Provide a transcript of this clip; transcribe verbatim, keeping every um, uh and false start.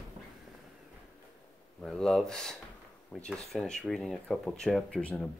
My loves, we just finished reading a couple chapters in a